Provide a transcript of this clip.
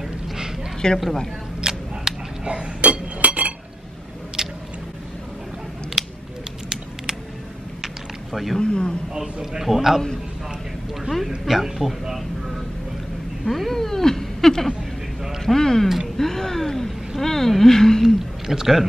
Quiero probar. For you. Pull out. Yeah, pull. It's good.